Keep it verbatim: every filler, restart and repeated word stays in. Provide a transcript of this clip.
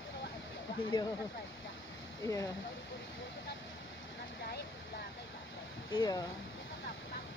Iyo. Iyo. Iyo.